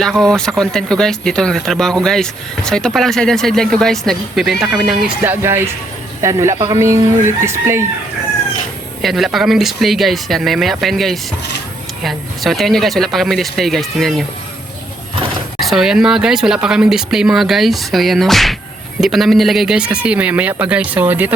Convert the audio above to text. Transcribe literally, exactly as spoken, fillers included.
Ako sa content ko guys, dito nagtatrabaho ko guys. So ito pa lang side and sideline ko guys, nagbebenta kami ng isda guys. Yan, wala pa kaming display. Yan, wala pa kaming display guys. Yan, may maya pa yan guys. Yan. So tingnan nyo guys, wala pa kaming display guys, tingnan nyo. So yan mga guys, wala pa kaming display mga guys. So yan oh. Hindi pa namin nilagay guys kasi maya maya pa guys. So dito.